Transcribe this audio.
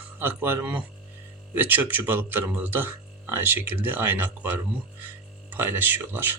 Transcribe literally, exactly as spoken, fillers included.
Akvaryumu ve çöpçü balıklarımız da aynı şekilde aynı akvaryumu paylaşıyorlar.